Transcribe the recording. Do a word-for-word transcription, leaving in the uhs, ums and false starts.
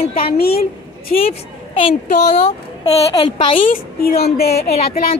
Mil chips en todo eh, el país y donde el Atlántico.